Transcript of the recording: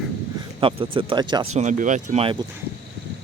Тобто це той час, що на бюветі має бути.